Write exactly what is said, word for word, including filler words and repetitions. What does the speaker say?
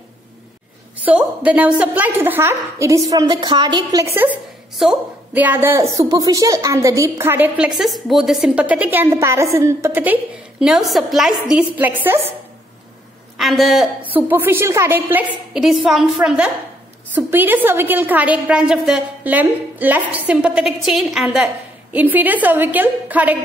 So the nerve supply to the heart, it is from the cardiac plexus. So they are the superficial and the deep cardiac plexus. Both the sympathetic and the parasympathetic nerve supplies these plexus. And the superficial cardiac plexus, it is formed from the superior cervical cardiac branch of the left sympathetic chain and the inferior cervical cardiac